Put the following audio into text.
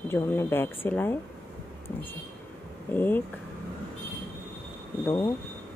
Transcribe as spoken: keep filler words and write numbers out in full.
जो हमने बैक से लाए, ऐसे एक, दो।